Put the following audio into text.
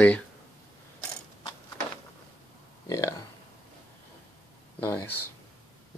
Yeah. Nice.